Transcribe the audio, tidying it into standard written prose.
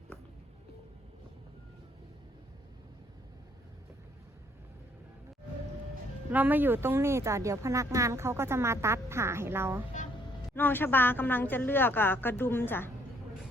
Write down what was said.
เรามาอยู่ตรงนี้จ้ะ เดี๋ยวพนักงานเขาก็จะมาตัดผ้าให้เรา น้องชบากำลังจะเลือกกระดุมจ้ะ